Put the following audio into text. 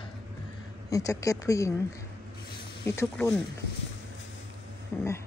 นี่แจ็คเก็ตผู้หญิง มีทุกรุ่น เห็นไหม